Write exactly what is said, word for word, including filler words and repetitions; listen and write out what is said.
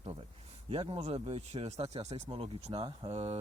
Jak może być stacja sejsmologiczna?